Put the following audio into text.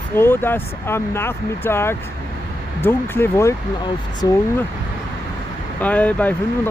Froh, dass am Nachmittag dunkle Wolken aufzogen, weil bei